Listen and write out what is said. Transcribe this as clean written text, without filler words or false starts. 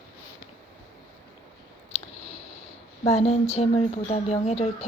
많은 재물보다 명예를.